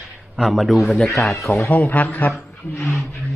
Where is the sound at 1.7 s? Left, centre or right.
Left.